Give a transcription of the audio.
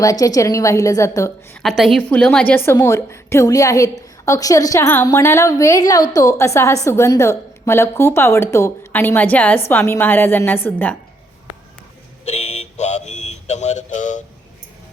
देवाच्या चरणी वाहिलं जातं. आता ही फुलं माझ्यासमोर ठेवली आहेत. अक्षरशः मनाला वेड लावतो असा हा सुगंध मला खूप आवडतो आणि माझ्या स्वामी महाराजांना सुद्धा. श्री स्वामी समर्थ.